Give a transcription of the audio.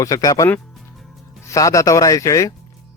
पाहू शकता आपण, सहा दातावर आहे शेळी.